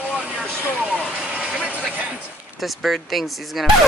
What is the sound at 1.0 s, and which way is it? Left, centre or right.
Vehicle, centre.